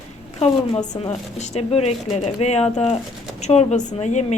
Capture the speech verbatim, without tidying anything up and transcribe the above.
Kavurmasını işte böreklere veya da çorbasına, yemeğe.